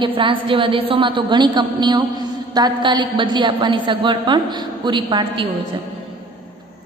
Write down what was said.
કે ફ્રાન્સ જેવા દેશોમાં તો ઘણી કંપનીઓ તાત્કાલિક બદલી આપવાની સગવડ પણ પૂરી પાડતી હોય છે.